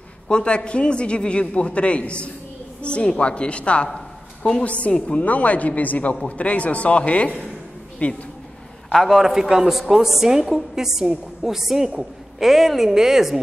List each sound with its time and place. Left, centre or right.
0.3 s a man's voice: centre
8.8 s a sound: centre
9.1 s a woman's voice: centre